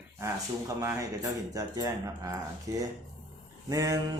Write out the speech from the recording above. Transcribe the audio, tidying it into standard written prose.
ຊູມເຂົ້າມາໃຫ້ເຂົາເຈົ້າເຫັນຈະແຈ້ງເນາະ. ໂອເຄ ໜຶ່ງ.